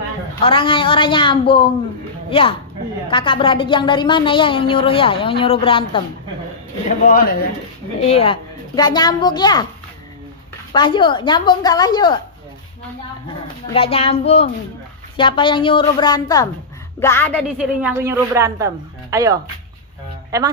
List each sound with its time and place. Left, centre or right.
0.4 s a woman's voice: centre
7.1 s a child's voice: left
10.7 s a woman's voice: centre
13.7 s a child's voice: centre